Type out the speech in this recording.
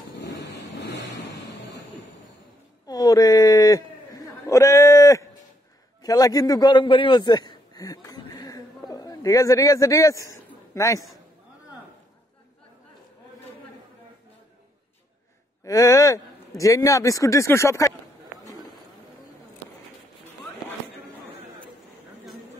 ওরে ওরে খেলা কিন্তু গরম করি বসে। ঠিক আছে ঠিক আছে ঠিক আছে, নাইস। এ জেন না, বিস্কুট টিস্কুট সব খাই।